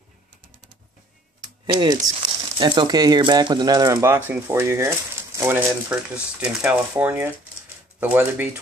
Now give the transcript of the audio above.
Hey, it's FLK here, back with another unboxing for you here. I went ahead and purchased in California the Weatherby